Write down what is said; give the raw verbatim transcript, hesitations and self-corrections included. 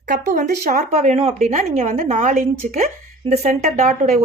Cup வந்து ஷார்ப்பாக வேணும் அப்படின்னா நீங்கள் வந்து நாலு இன்ச்சுக்கு இந்த சென்டர் டாட்டுடைய.